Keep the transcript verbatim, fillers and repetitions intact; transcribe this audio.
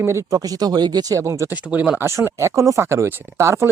Merit প্রকাশিত হয়ে গেছে এবং যথেষ্ট পরিমাণ আসন এখনও ফাঁকা রয়েছে। তার ফলে।